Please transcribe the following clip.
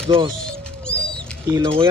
Dos. Y lo voy